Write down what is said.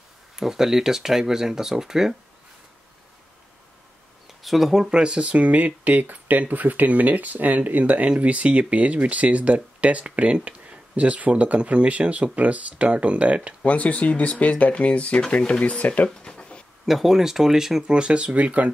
of the latest drivers and the software. So the whole process may take 10 to 15 minutes, and in the end we see a page which says the test print, just for the confirmation. So press start on that. Once you see this page, that means your printer is set up. The whole installation process will